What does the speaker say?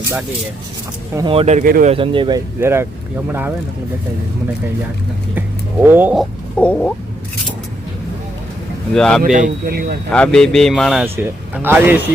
બાકી છે. હું ઓર્ડર કર્યું છે સંજયભાઈ, જરાક. એ હમણાં આવે ને એટલે બતાવી દઈશ, મને કઈ યાદ નથી. ઓ ઓ, જો આ બે માણસ છે આજે.